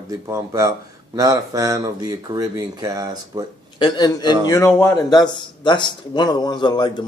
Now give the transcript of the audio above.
They pump out. Not a fan of the Caribbean cask, but and you know what? And that's one of the ones that I like the